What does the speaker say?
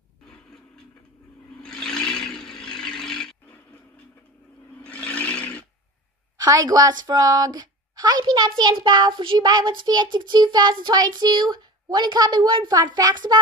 Hi, Glass Frog. Hi, Peanut Santa Bow for July 2022. What a common word fun facts about.